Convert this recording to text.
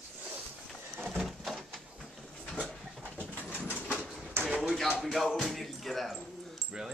Okay, well, we got what we needed to get out. Really?